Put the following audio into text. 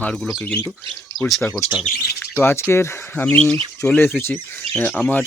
হাড়গুলোকে কিন্তু পরিষ্কার করতে হবে। তো আজকের আমি চলে এসেছি আমার।